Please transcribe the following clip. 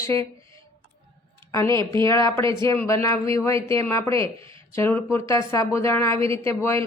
અને ભેળ આપણે જેમ બનાવવી હોય તેમ આપણે જરૂર પૂરતા સાબુદાણા આવી રીતે બોઇલ.